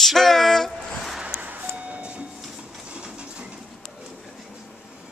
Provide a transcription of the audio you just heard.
Tschö.